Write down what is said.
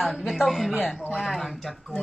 វាទៅគ្នា ใช่ กำลังจัดโก